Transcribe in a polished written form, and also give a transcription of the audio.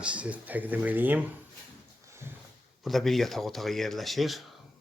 Sizə təqdim eləyim. Burada bir yataq otağı yerləşir.